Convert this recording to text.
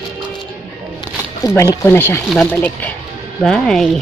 Ibalik ko na siya. Ibabalik. Bye!